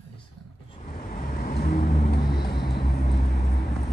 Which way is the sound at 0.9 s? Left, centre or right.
Left.